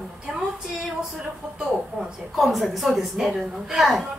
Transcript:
手持ちをすることをコンセプトにしてるので、はい。この